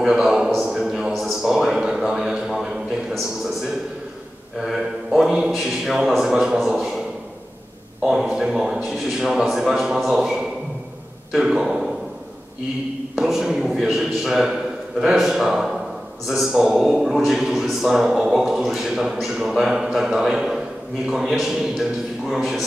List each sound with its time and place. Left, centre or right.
0.0 s a sound: centre
4.6 s mantra: centre
5.5 s a man's voice: centre
8.0 s a man's voice: centre
13.1 s a man's voice: centre